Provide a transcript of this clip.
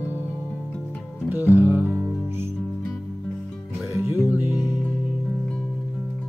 The house where you live.